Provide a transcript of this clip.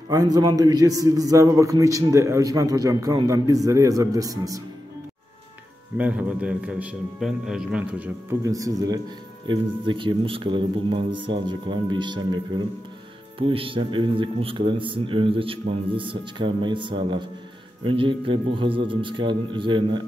Aynı zamanda ücretsiz yıldızlama bakımı için de Ercüment Hocam kanalından bizlere yazabilirsiniz. Merhaba değerli kardeşlerim, ben Ercüment Hoca. Bugün sizlere evinizdeki muskaları bulmanızı sağlayacak olan bir işlem yapıyorum. Bu işlem evinizdeki muskaların sizin önünüze çıkarmayı sağlar. Öncelikle bu hazırladığımız kağıdın üzerine